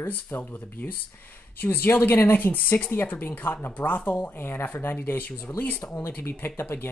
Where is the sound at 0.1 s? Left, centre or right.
Left.